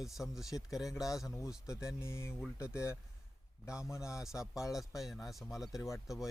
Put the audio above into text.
समजा शेतकऱ्यांकडे असं ऊस, तर त्यांनी उलटं त्या डामन असा पाळलाच पाहिजे ना, असं मला तरी वाटतं बुवा.